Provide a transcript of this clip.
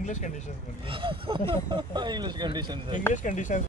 English conditions बन गई। English conditions. English conditions.